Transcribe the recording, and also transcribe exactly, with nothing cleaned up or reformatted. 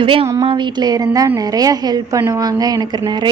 இதுவே அம்மா வீட்டில் இருந்தால் நிறையா ஹெல்ப் பண்ணுவாங்க எனக்கு நிறைய.